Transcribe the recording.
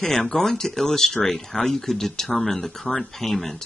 Okay, I'm going to illustrate how you could determine the current payment